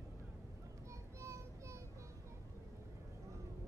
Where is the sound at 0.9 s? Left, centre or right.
Right.